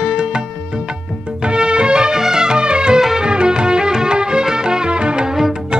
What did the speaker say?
(no speech)